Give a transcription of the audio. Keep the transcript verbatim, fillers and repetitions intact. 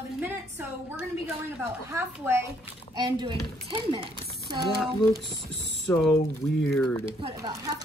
Minutes, so we're gonna be going about halfway and doing ten minutes. So that looks so weird. Put about half.